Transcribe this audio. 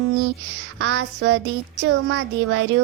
ആസ്വദിച്ചു മതി.